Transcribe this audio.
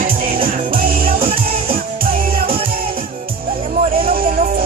Baila morena, baila morena. Dale moreno que no.